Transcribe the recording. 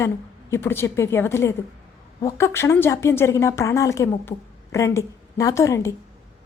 ఇప్పుడు చెప్పే వ్యవధి లేదు. ఒక్క క్షణం జాప్యం జరిగినా ప్రాణాలకే ముప్పు. రండి, నాతో రండి.